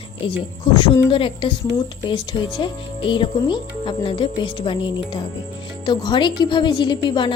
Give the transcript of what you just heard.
এই যে খুব সুন্দর একটা স্মুথ পেস্ট হয়েছে, এইরকমই আপনাদের পেস্ট বানিয়ে নিতে হবে। তো ঘরে কিভাবে জিলিপি বানাবো।